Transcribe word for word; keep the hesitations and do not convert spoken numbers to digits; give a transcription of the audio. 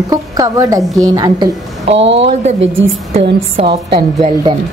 Cook covered again until all the veggies turn soft and well done.